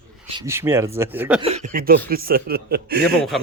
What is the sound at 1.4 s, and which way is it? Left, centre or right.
Speech, right.